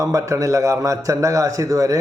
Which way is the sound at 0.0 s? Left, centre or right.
Right.